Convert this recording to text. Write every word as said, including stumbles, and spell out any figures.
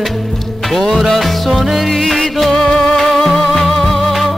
Corazón herido.